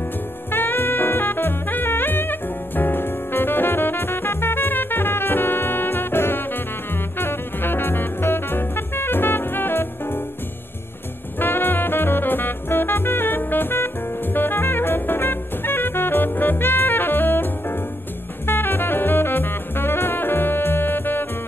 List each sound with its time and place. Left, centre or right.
0.5 s music: left
11.3 s music: left